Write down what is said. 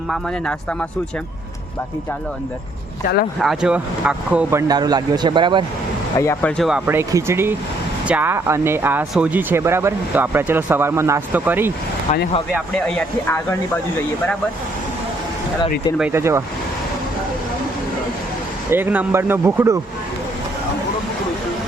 જમવામાં અને નાસ્તામાં શું છે. બાકી ચાલો અંદર ચાલો. આ જો આખો ભંડારો લાગ્યો છે, બરાબર. અહીંયા પર જો આપણે ખીચડી, ચા અને આ સોજી છે, બરાબર. તો આપણે ચલો સવારમાં નાસ્તો કરી અને હવે આપણે અહીંયાથી આગળની બાજુ જઈએ, બરાબર. ચાલો રીતેનભાઈ તો જો એક નંબરનો ભૂખડું.